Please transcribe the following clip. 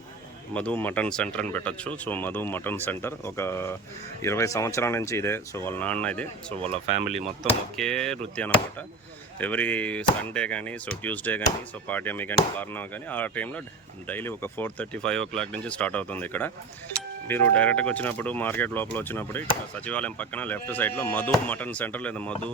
Madhu mutton centre అని పెట్టచ్చు. So Madhu mutton centre ఒక 20 సంవత్సరాల నుంచి ఇదే. సో వాళ్ళ నాన్న ఇదే. సో వాళ్ళ ఫ్యామిలీ మొత్తం ఒకే వృత్తి అనమాట. ఎవ్రీ సండే కానీ, సో ట్యూస్డే కానీ, సో పాడ్యమి కానీ, పౌర్ణమి కానీ ఆ టైంలో డైలీ ఒక 4:30 5 o'clock నుంచి స్టార్ట్ అవుతుంది ఇక్కడ. మీరు డైరెక్ట్గా వచ్చినప్పుడు, మార్కెట్ లోపల వచ్చినప్పుడు ఇక్కడ సచివాలయం పక్కన లెఫ్ట్ సైడ్లో మధు మటన్ సెంటర్ లేదా మధు.